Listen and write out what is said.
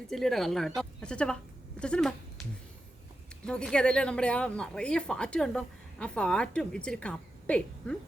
ചില്ലിയുടെ കളറാണ് കേട്ടോ. അച്ചച്ച വാ, അച്ചച്ചനും വാ. നോക്കിക്കേ, അതല്ലേ നമ്മുടെ ആ നിറയെ ഫാറ്റ് കണ്ടോ? ആ ഫാറ്റും ഇച്ചിരി കപ്പയും.